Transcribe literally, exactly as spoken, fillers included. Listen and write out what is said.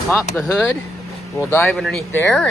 Pop the hood. We'll dive underneath there.